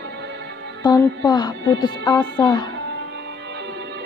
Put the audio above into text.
Tanpa putus asa.